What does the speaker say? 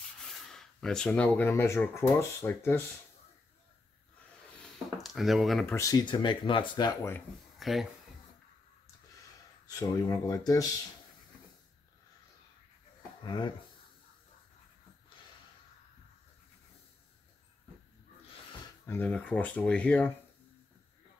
All right, so now we're going to measure across like this. And then we're going to proceed to make knots that way, okay? So you want to go like this. All right. And then across the way here.